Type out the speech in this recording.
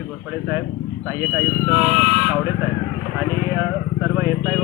घोरपडे साहेब, सहाय्यक आयुक्त तावडे साहेब आणि सर्व SI.